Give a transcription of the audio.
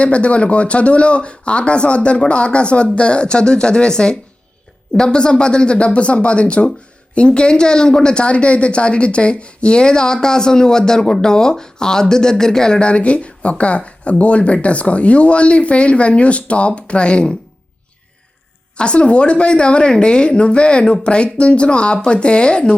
పెద్ద గోల్. చదువులో ఆకాశం వద్దని కూడా ఆకాశం వద్ద చదువు చదివేసాయి. డబ్బు సంపాదించు, డబ్బు సంపాదించు. ఇంకేం చేయాలనుకుంటే చారిటీ అయితే చారిటీ చేయి. ఏది ఆకాశం నువ్వు వద్దనుకుంటున్నావో ఆ హద్దు దగ్గరికి వెళ్ళడానికి ఒక goal పెట్టేసుకో. You only fail when you stop trying. అసలు ఓడిపోయింది ఎవరండి? నువ్వే. నువ్వు ప్రయత్నించడం ఆపితే నువ్వు.